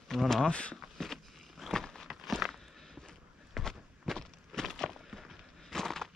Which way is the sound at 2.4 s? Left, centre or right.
Centre.